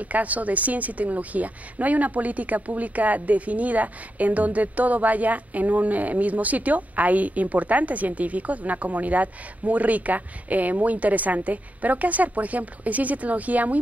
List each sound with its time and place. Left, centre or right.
0.0 s a woman's voice: right